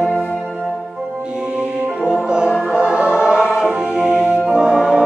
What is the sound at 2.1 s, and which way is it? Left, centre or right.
Music, centre.